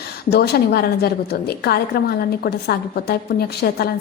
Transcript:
దోష నివారణ జరుగుతుంది. కార్యక్రమాలన్నీ కూడా సాగిపోతాయి. పుణ్యక్షేత్రాలను